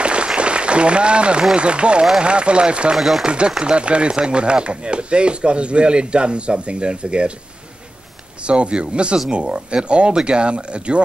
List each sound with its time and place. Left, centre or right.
0.0 s applause: right
0.4 s speech: right
3.0 s speech: centre
3.3 s speech: right
8.5 s speech: right